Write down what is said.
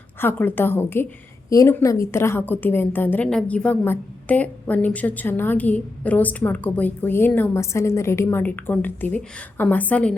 ಹಾಕೊಳ್ತಾ ಹೋಗಿ. ಏನಕ್ಕೆ ನಾವು ಈ ಥರ ಹಾಕೋತೀವಿ ಅಂತ ಅಂದರೆ, ನಾವು ಇವಾಗ ಮತ್ತೆ ಒಂದು ನಿಮಿಷ ಚೆನ್ನಾಗಿ ರೋಸ್ಟ್ ಮಾಡ್ಕೋಬೇಕು. ಏನು ನಾವು ಮಸಾಲೆನ ರೆಡಿ ಮಾಡಿ ಇಟ್ಕೊಂಡಿರ್ತೀವಿ, ಆ ಮಸಾಲೆನ.